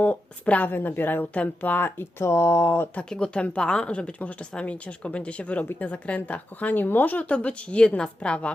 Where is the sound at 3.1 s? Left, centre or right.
Centre.